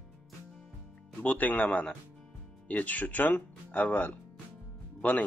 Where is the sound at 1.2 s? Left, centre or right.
Left.